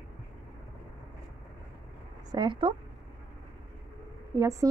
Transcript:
Certo? E assim.